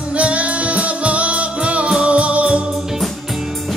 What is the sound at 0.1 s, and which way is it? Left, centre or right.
Music, right.